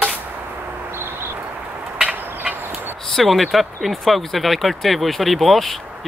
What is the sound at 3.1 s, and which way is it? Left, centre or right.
Speech, centre.